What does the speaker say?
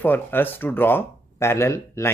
For us to draw parallel lines.